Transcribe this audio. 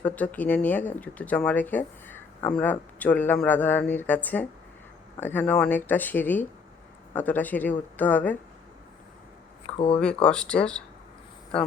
পত্র কিনে নিয়ে জুতো জমা রেখে আমরা চললাম রাধারানীর কাছে। এখানে অনেকটা সিঁড়ি, অতটা সিঁড়ি উঠতে হবে, খুবই কষ্টের। তার।